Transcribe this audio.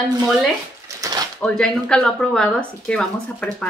Mole. Olcay nunca lo ha probado, así que vamos a preparar.